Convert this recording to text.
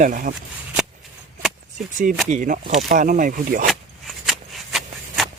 นั่นแหละครับ14 ปีเนาะเขาป่าหน้ำใหม่ผู้เดียว